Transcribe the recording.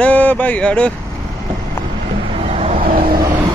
By.